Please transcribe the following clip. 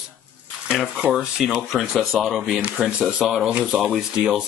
And of course, you know, Princess Auto being Princess Auto, there's always deals.